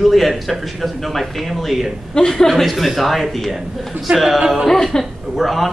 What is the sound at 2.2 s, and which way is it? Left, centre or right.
A man's voice, centre.